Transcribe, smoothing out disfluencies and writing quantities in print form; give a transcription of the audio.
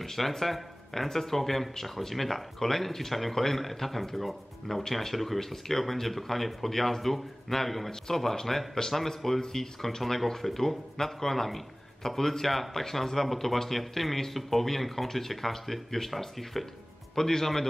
Ręce z tułowiem, przechodzimy dalej. Kolejnym ćwiczeniem, kolejnym etapem tego nauczenia się ruchu wioślarskiego będzie wykonanie podjazdu na ergometrze. Co ważne, zaczynamy z pozycji skończonego chwytu nad kolanami. Ta pozycja tak się nazywa, bo to właśnie w tym miejscu powinien kończyć się każdy wioślarski chwyt. Podjeżdżamy do